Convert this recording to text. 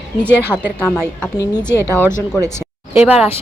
নিজের হাতের কামাই, আপনি নিজে এটা অর্জন করেছেন। এবার আসি।